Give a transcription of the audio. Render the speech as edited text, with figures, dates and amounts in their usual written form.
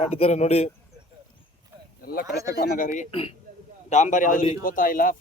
ಮಾಡಿದ್ದಾರೆ ನೋಡಿ. ಎಲ್ಲ ಕಳಪೆ ಕಾಮಗಾರಿ, ಡಾಂಬರ್ ಯಾವ್ದು ನಿಂತ್ಕೋತಾ ಇಲ್ಲ.